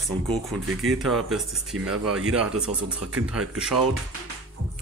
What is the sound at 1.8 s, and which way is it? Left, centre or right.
Speech, right.